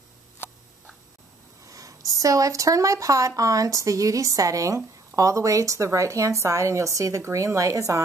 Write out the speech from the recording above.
So I've turned my pot on to the UD setting all the way to the right hand side, and you'll see the green light is on.